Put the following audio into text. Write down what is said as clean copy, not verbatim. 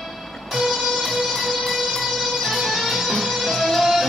(no speech)